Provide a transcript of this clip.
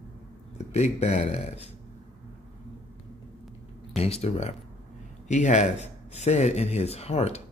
The big badass. Chance the Rapper. He has said in his heart,